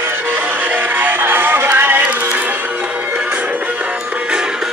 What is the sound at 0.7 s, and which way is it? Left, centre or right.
Music, right.